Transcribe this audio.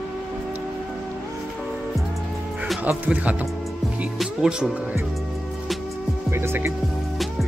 अब तुम्हें दिखाता हूँ कि स्पोर्ट्स रूम कहाँ है। Wait a second.